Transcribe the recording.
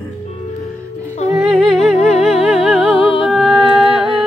Hail.